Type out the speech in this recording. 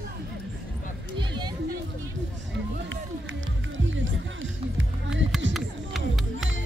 Ale też jest moc.